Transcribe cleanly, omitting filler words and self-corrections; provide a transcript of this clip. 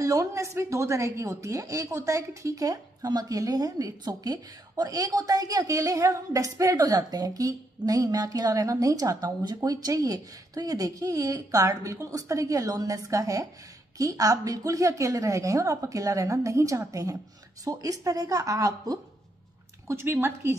Aloneness भी दो तरह की होती है। एक होता है कि ठीक है हम अकेले हैं, it's okay, और एक होता है कि अकेले हैं और हम डेस्परेट हो जाते हैं कि नहीं मैं अकेला रहना नहीं चाहता हूँ, मुझे कोई चाहिए। तो ये देखिए, ये कार्ड बिल्कुल उस तरह की अलोननेस का है कि आप बिल्कुल ही अकेले रह गए हैं और आप अकेला रहना नहीं चाहते हैं। सो इस तरह का आप कुछ भी मत कीजिए।